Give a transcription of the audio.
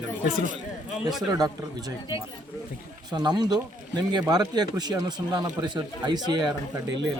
ಹೆಸರು? ಹೆಸರು doctor Vijay Kumar. So ನಮ್ಮದು ನಿಮಗೆ ಭಾರತೀಯ ಕೃಷಿ ಅನುಸಂಧಾನ ಪರಿಷತ್, ICAR ಅಂತ ಡೆಲ್ಲಿಯಲ್ಲಿ.